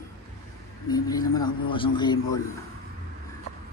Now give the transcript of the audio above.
Bibili naman ako bukas ng cable.